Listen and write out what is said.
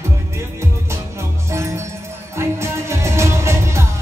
Tiếng yêu thương nồng say, anh đã chạy theo đến.